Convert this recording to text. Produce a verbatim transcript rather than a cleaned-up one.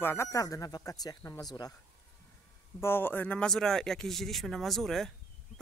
Była naprawdę na wakacjach na Mazurach. Bo na Mazura, jak jeździliśmy na Mazury,